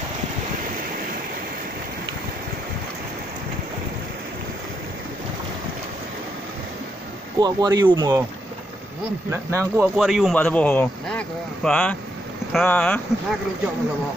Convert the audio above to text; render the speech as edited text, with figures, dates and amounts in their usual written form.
Ku akuarium ko. Na ku akuarium bak saboh ko. Na ko. Ha? Ha. Na ko cok saboh.